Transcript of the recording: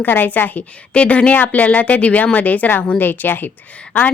करायचं आहे. ते धने आपल्याला त्या दिव्यामध्येच राहून द्यायचे आहेत. आणि